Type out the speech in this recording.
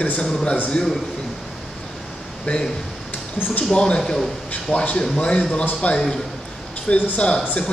Crescendo no Brasil, enfim, bem, com o futebol, né, que é o esporte mãe do nosso país, né? A gente fez essa sequência.